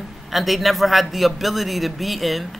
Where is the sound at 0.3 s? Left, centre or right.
Centre.